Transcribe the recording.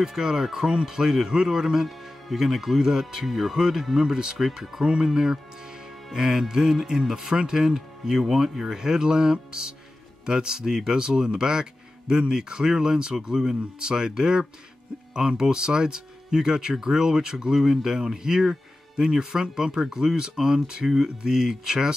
We've got our chrome plated hood ornament. You're going to glue that to your hood. Remember to scrape your chrome in there. And then in the front end, you want your headlamps. That's the bezel in the back. Then the clear lens will glue inside there on both sides. You got your grill, which will glue in down here. Then your front bumper glues onto the chassis.